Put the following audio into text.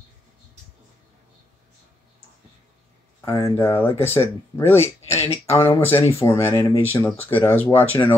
And like I said, really, on almost any format, animation looks good. I was watching an